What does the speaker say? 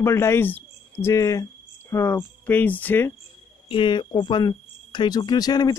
Dyes જે page છે એ open થઈ ચૂક્યું છે. અને મિત્રો,